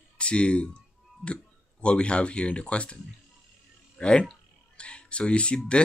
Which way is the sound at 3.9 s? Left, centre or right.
Centre.